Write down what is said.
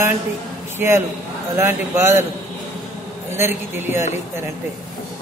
అలాంటి విషయాలు, అలాంటి బాధలు అందరికీ తెలియాలి అని అంటే.